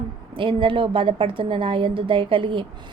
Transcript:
ఎండలో బాధపడుతున్న నా యందు దయ కలిగి.